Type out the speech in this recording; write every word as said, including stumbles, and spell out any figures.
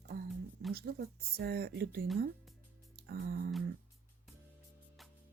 Можливо, це людина.